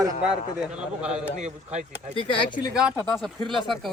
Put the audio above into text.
बारक द्या. ते काय ॲक्च्युली गाठात असं फिरल्यासारखं.